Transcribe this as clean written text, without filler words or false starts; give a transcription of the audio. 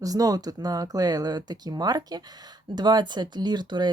Знову тут наклеїли такі марки. 20 лір.